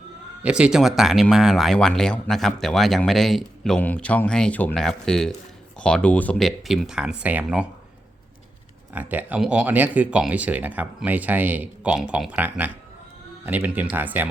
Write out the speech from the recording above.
FC จังหวัดตากเนี่ยมาหลายวันแล้วนะครับ แต่ว่ายังไม่ได้ลงช่องให้ชมนะครับ คือขอดูสมเด็จพิมพ์ฐานแซมเนาะ แต่เอาอันนี้คือกล่องเฉยๆนะครับ ไม่ใช่กล่องของพระนะ อันนี้เป็นพิมพ์ฐานแซม